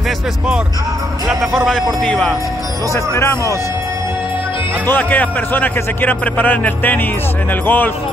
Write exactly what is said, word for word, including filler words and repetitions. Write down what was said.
F S Sport, plataforma deportiva. Los esperamos a todas aquellas personas que se quieran preparar en el tenis, en el golf.